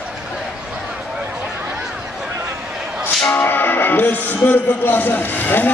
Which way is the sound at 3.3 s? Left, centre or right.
Left.